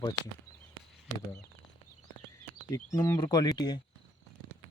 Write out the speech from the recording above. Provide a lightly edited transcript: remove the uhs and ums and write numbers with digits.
हे बघा, एक नंबर क्वालिटी आहे.